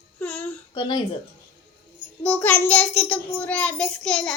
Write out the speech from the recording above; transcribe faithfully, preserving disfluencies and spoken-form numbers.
हं. का नाही जात? बुक आणली असती तर पुरा अभ्यास केला.